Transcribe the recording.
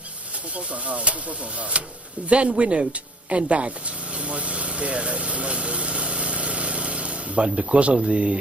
Then winnowed and bagged. But because of the